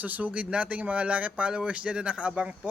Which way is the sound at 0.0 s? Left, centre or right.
Right.